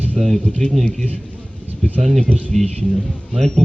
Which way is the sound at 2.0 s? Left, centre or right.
Centre.